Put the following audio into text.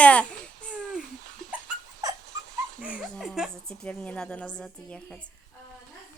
Ну, зараза, теперь мне надо назад ехать.